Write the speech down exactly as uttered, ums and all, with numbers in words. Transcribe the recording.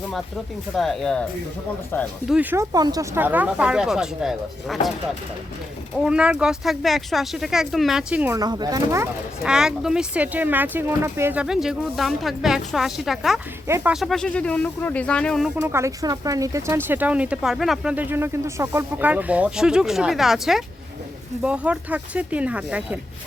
মাত্র তিনশো টাকা, দুশো পঞ্চাশ টাকা গজ। দুইশো পঞ্চাশ টাকা পার গজ। একশো আশি টাকা গজ, ওড়না একশো আশি টাকা। ওড়নার গজ থাকবে একশো আশি টাকা, একদম ম্যাচিং ওড়না হবে, তাই না ভাই? একদমই সেটের ম্যাচিং ওড়না পেয়ে যাবেন, যেগুলোর দাম থাকবে একশো আশি টাকা। এর পাশাপাশি যদি অন্য কোনো ডিজাইনের অন্য কোনো কালেকশন আপনারা নিতে চান সেটাও নিতে পারবেন। আপনাদের জন্য কিন্তু সকল প্রকার সুযোগ সুবিধা আছে। বহর থাকছে তিন হাত, দেখেন।